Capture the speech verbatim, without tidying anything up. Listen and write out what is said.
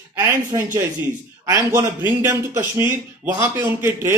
And franchisees, I am gonna bring them to Kashmir. वहां पे उनके trail.